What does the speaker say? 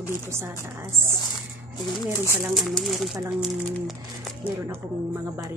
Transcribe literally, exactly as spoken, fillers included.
Dito sa taas. Ayan, meron palang ano, meron palang, meron akong mga barya.